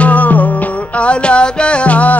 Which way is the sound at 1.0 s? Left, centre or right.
Left.